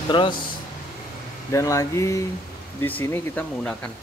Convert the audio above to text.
Terus dan lagi di sini kita menggunakan